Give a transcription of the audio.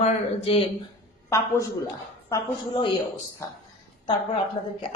আমার যে পাপোশগুলো এই অবস্থা। তারপর আপনাদেরকে।